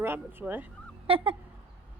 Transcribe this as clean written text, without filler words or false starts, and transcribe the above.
Roberts way.